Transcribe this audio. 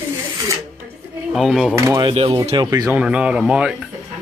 I don't know if I'm gonna add that little tailpiece on or not. I might.